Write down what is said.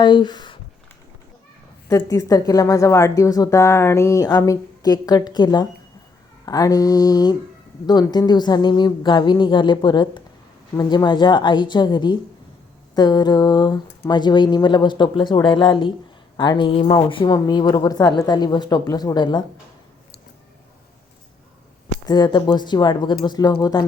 Life. तर 30 तारखेला माझा वाढदिवस होता आणि आम्ही केक कट केला आणि 2-3 दिवसांनी मी गावी निघाले परत, म्हणजे माझ्या आईच्या घरी. तर माझी वहिनी मला बसस्टॉपला सोडायला आली आणि मावशी मम्मीबरोबर चालत आली बसस्टॉपला सोडायला. तर आता बसची वाट बघत बसलो आहोत आणि.